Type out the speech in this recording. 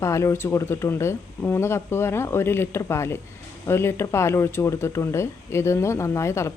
പാലൊഴിച്ച് കൊടുത്തിട്ടുണ്ട്. 3 കപ്പ് പറഞ്ഞാൽ 1 ലിറ്റർ പാൽ, 1 ലിറ്റർ പാലൊഴിച്ച് കൊടുത്തിട്ടുണ്ട്. ഇതൊന്ന് നന്നായി.